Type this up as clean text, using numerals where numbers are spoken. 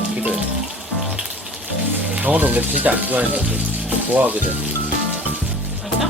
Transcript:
필요해. 장어를 원래 진짜 안 좋아했는데 좋아하게 됐어. 맛있다?